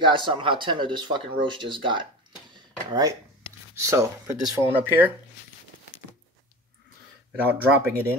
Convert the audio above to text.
Guys, something how tender this fucking roast just got. All right, so put this phone up here without dropping it in.